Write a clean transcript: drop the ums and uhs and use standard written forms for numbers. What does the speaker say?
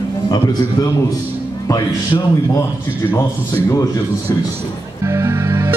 Apresentamos Paixão e Morte de Nosso Senhor Jesus Cristo.